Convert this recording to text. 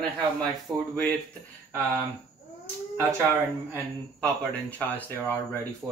I have my food with achar and papad and chaas. They are all ready for